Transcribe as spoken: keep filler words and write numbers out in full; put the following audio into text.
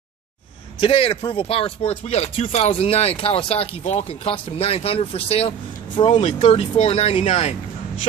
Today at Approval Power Sports, we got a two thousand nine Kawasaki Vulcan Custom nine hundred for sale for only thirty-four ninety-nine.